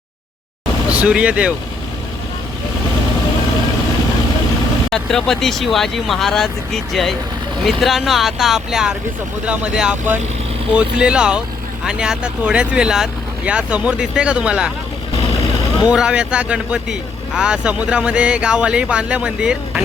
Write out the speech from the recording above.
सूर्यदेव. छत्रपती शिवाजी महाराज की जय. मित्रांनो, आता आपल्या अरबी समुद्रामध्ये आपण पोहोचलेलो आहोत आणि आता थोड्याच वेळात या समोर दिसते का तुम्हाला मोराव्याचा गणपती, हा समुद्रामध्ये गाववालेही बांधले मंदिर. आणि